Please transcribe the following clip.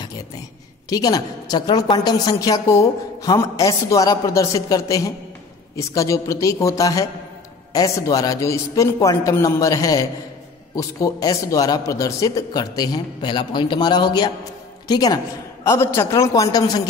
कहते हैं, ठीक है ना। चक्रण क्वांटम संख्या को हम S द्वारा प्रदर्शित करते हैं। इसका जो प्रतीक होता है S द्वारा, जो spin quantum number है उसको S द्वारा प्रदर्शित करते हैं। पहला पॉइंट हमारा हो गया, ठीक है ना। अब चक्रण क्वांटम संख्या।